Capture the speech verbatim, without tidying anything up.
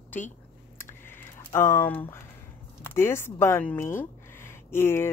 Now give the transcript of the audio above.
Tea. Um, this banh mi is.